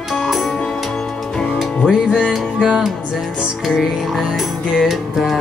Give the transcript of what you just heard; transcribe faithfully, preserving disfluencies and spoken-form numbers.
Waving guns and screaming, get back.